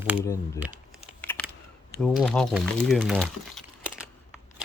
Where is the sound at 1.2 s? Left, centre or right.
Centre.